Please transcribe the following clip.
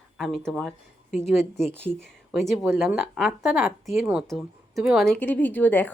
আমি তোমার ভিডিও দেখি। ওই যে বললাম না, আত্মার আত্মীয়ের মতো। তুমি অনেকেরই ভিডিও দেখো।